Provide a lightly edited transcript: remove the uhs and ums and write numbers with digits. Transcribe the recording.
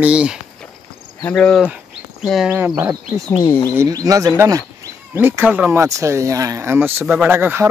हाम्रो यहाँ भात पिस्ने नझुन्ड न मिखल र म चाहिँ यहाँ म सुब्बाबाडाको घर।